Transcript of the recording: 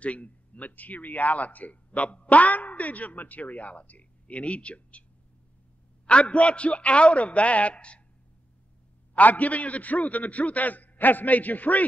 Materiality, the bondage of materiality in Egypt. I brought you out of that. I've given you the truth, and the truth has made you free.